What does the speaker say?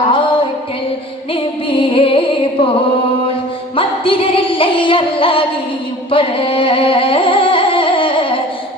ആറ്റൽ നബിയെ പോൽ മത്തിരരില്ലൈ അല്ലാകിപ്പോൾ.